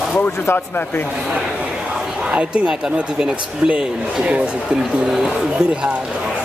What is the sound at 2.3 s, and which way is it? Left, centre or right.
Speech, centre.